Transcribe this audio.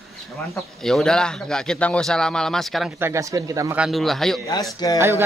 Mantap. Ya udahlah, nggak, kita nggak usah lama-lama. Sekarang kita gaskan, kita makan dulu lah. Ayo. Gaskeun. Ayo.